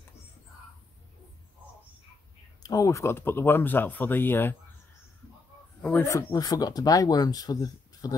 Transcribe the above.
Oh, we've got to put the worms out for the. We forgot to buy worms for the.